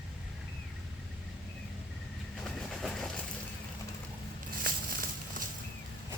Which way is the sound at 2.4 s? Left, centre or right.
Centre.